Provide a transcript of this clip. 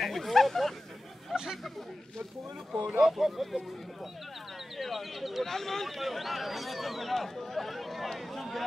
Ibhola.